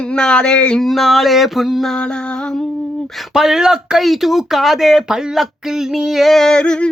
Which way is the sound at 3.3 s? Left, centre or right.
Centre.